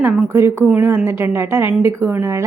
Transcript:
നമുക്കൊരു കൂണ് വന്നിട്ടുണ്ട് കേട്ടോ, 2 കൂണുകൾ.